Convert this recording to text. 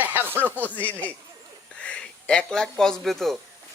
এখনো বুঝিনি। 1 লাখ পৌঁছবে তো।